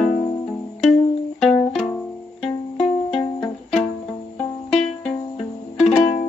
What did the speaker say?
(no speech)